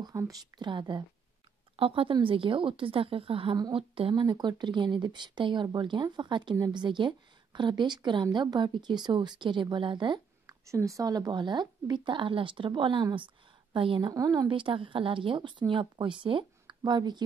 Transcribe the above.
Ham pishib turadi. Ovqatimizga 30 daqiqa ham o'tdi. Mana ko'rib turganingizdek pishib tayyor bo'lgan. Faqatgina bizaga 45 grammda barbekyu sous kerak bo'ladi. Shuni solib olib, bitta aralashtirib olamiz va yana 10-15 daqiqalarga ustini yopib qo'ysak, barbekyu.